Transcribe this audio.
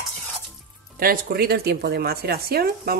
Transcurrido el tiempo de maceración, vamos